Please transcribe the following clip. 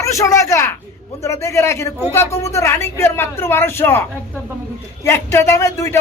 1200 টাকা। বন্ধুরা দেখে রাখেন, কোকা কবুতর রানিং বিয়ার মাত্র 1200। একটার দামে দুইটা। একটা দামে দুইটা।